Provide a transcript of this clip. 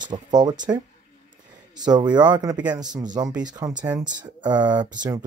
To look forward to. So we are going to be getting some zombies content, presumably.